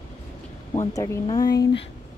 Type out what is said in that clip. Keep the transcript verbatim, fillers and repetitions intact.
one thirty-nine.